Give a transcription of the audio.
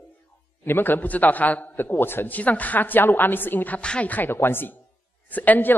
你们可能不知道他的过程。实际上，他加入安利是因为他太太的关系，是 Angela。